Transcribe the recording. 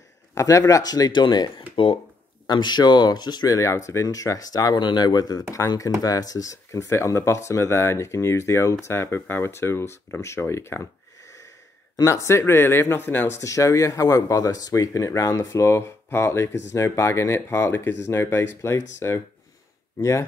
I've never actually done it, but I'm sure, just really out of interest, I want to know whether the pan converters can fit on the bottom of there and you can use the old TurboPower tools, but I'm sure you can. And that's it really, I've nothing else to show you. I won't bother sweeping it round the floor, partly because there's no bag in it, partly because there's no base plate, so yeah.